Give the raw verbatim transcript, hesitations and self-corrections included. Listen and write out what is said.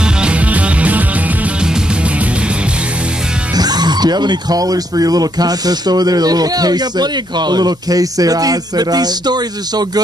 Do you have any callers for your little contest over there? The little case, Yeah, we got plenty of callers. The little case. But these, but these stories are so good.